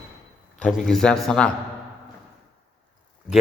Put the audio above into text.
Tabii Gizem sana.